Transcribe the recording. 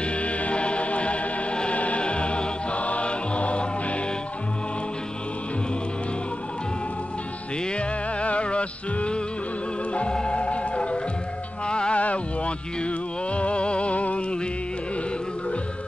Sierra Sue, I want you only.